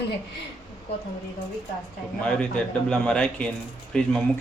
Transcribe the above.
કોથમરીનો વિકાસ થાય. ટૂંકમાં આવી રીતે ડબલામાં રાખીને ફ્રીજમાં મૂકી.